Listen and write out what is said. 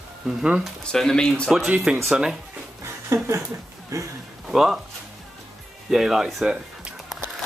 So in the meantime... What do you think, Sonny? What? Yeah, he likes it.